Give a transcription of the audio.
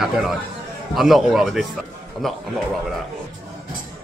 Happy, aren't I? I'm not alright with this though. I'm not alright with that.